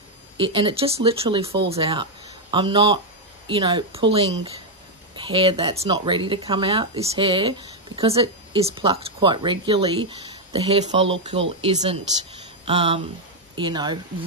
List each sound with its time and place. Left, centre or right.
0.4 s speech: centre